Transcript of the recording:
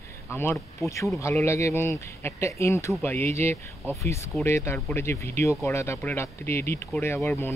আমার প্রচুর ভালো লাগে এবং একটা এন্থু পাই। এই যে অফিস করে তারপরে যে ভিডিও করা, তারপরে রাত্রি এডিট করে আবার।